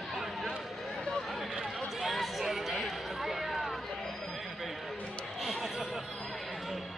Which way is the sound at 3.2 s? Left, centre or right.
Centre.